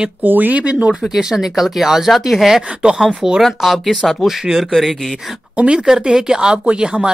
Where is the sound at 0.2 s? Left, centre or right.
Right.